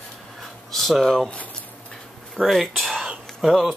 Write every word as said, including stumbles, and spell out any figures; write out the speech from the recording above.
So, great. Well, it was